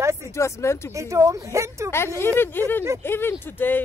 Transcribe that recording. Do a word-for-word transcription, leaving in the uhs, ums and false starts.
It was meant to be. It was meant to be. And even even even today.